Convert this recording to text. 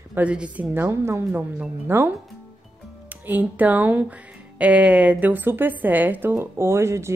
Mas eu disse não, não, não, não, não. Então, deu super certo. Hoje o dia.